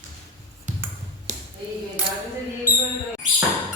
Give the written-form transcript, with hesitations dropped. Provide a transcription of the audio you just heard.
এই গার্বেজের ইয়েগুলো।